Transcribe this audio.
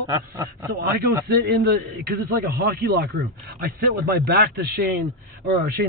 So I go sit in the, because it's like a hockey locker room. I sit with my back to Shane, or Shane.